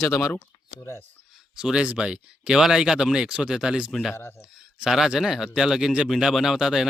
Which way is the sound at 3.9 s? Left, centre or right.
Centre.